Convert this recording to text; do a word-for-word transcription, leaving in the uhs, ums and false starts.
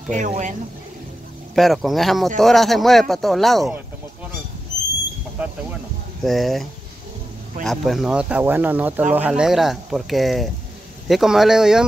Qué bueno. Pero con esa motora se mueve para todos lados. No, este motor es bastante bueno. Sí. Pues ah, pues no, está bueno, no te los bueno, alegra, porque sí, como yo le digo yo.